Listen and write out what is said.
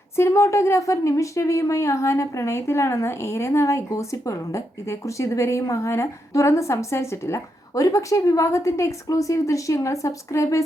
Cinematographer Nimish രവിയുമായി Ahana പ്രണയത്തിലാണെന്ന് ഏറെ നാളായി ഗോസിപ്പുകളുണ്ട്. ഇതേക്കുറിച്ച് ഇതുവരെയും അഹാന തുറന്ന് സംസാരിച്ചിട്ടില്ല. ഒരുപക്ഷെ വിവാഹത്തിന്റെ എക്സ്ക്ലൂസീവ് ദൃശ്യങ്ങൾ സബ്സ്ക്രൈബേഴ്സ്.